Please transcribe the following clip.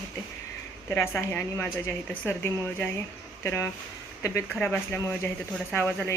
होते. तर असं आहे. आणि माझं जे आहे तर सर्दीमुळे जे आहे तर तब्येत खराब असल्यामुळे जे आहे तर थोडासा आवाजाला.